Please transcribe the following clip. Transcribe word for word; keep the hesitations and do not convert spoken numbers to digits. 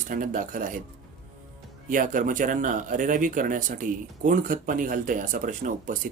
ठाण्यात दाखल आहेत. या कर्मचाऱ्यांना अरेरावी करण्यासाठी कोण खतपाणी घालतंय, असा प्रश्न उपस्थित.